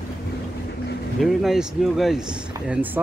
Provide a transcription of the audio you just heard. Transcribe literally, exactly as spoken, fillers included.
Very nice view, guys, and.